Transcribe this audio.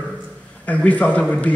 And we felt it would be